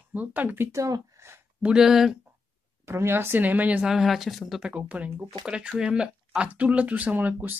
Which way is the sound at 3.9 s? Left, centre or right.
Centre.